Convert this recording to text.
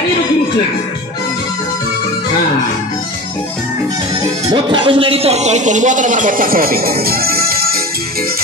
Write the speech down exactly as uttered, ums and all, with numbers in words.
Ini jurusnya. Nah. Botak mulai ditortor itu dibuat orang botak sobi.